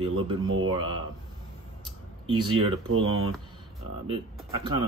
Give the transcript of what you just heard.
A little bit more easier to pull on. I kind